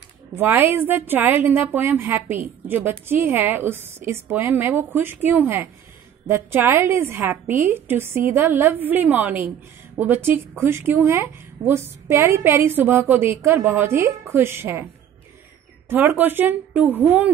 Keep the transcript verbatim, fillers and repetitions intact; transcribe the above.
Why is the child in the poem happy? जो बच्ची है उस इस पोएम में वो खुश क्यों है? The child is happy to see the lovely morning. वो बच्ची खुश क्यों है? वो प्यारी प्यारी सुबह को देखकर बहुत ही खुश है। Third question, to whom